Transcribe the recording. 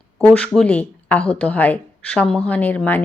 কোষগুলি আহত হয়। সম্মোহনের মানে।